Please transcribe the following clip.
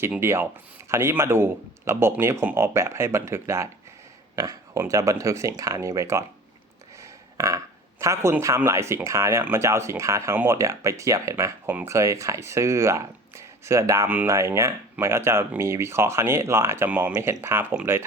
ชิ้นเดียว คราวนี้มาดูระบบนี้ผมออกแบบให้บันทึกได้ นะผมจะบันทึกสินค้านี้ไว้ก่อน ถ้าคุณทำหลายสินค้าเนี่ยมันจะเอาสินค้าทั้งหมดเนี่ยไปเทียบเห็นไหมผมเคยขายเสื้อ เสื้อดำอะไรเงี้ยมันก็จะมีวิเคราะห์คราวนี้เราอาจจะมองไม่เห็นภาพผมเลย